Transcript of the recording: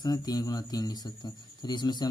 हैं, 3 गुना 3 लिख सकते हैं। चलिए इसमें से हम।